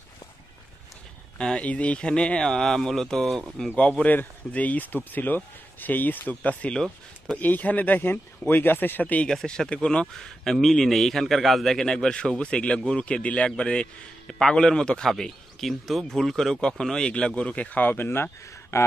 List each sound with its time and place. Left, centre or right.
1.4 s speech: centre
4.0 s speech: left
9.3 s speech: centre; by 18.8 s left